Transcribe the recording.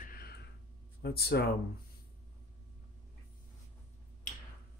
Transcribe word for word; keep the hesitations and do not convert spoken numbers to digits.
Let's um.